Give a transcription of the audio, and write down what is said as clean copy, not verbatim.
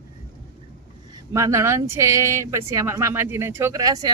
મારા નણંદ છે, પછી અમારા મામાજીના છોકરા છે.